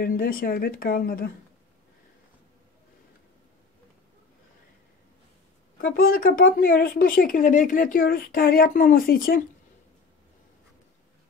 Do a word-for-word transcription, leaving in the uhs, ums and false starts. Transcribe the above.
Şerbet kalmadı. Kapağını kapatmıyoruz. Bu şekilde bekletiyoruz. Ter yapmaması için.